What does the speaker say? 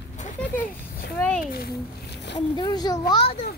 Look at this train. And there's a lot of